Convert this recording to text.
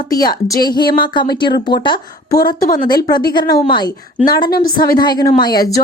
J Hema committee report പുറത്തുവന്നതിൽ പ്രതികരണവുമായി നടനും സംവിധായകനുമായ.